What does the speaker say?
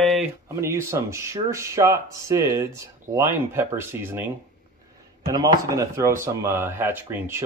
I'm gonna use some Sure Shot Sid's lime pepper seasoning, and I'm also gonna throw some Hatch green chili.